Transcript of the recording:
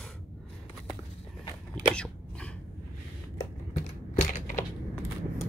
よいしょ。